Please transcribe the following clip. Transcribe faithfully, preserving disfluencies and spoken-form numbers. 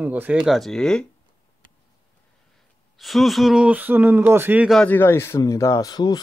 거 세 가지. 수수로 쓰는 거 세 가지가 있습니다. 수수.